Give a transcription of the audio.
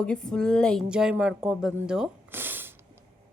ಹೋಗಿ full enjoy ಮಾಡ್ಕೊಬಂದು.